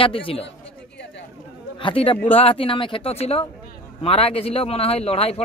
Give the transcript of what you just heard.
হাতি ছিল। হাতিটা বুড়া হাতি নামে খ্যাত ছিল, মারা গেছিল মনে হয় লড়াই।